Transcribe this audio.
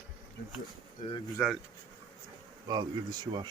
Çünkü güzel bal gidişi var.